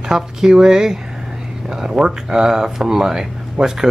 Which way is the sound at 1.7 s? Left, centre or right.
Centre.